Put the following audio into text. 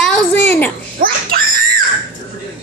Thousand. What?